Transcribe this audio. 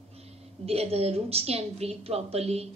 The roots can breathe properly.